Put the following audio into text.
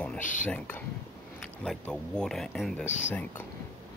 Gonna sink like the water in the sink.